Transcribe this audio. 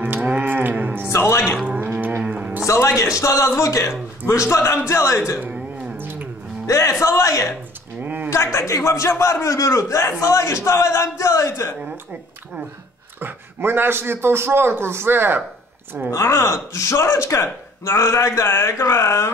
Салаги! Салаги, что за звуки? Вы что там делаете? Эй, салаги! Как таких вообще в армию берут? Эй, салаги, что вы там делаете? Мы нашли тушенку, сэр. А, тушеночка? Ну тогда я к вам.